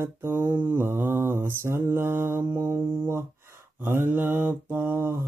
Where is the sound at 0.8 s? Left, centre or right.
Right.